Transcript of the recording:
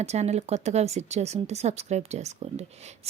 Channel కొత్తగా visit చేస్తుంటే subscribe చేసుకోండి.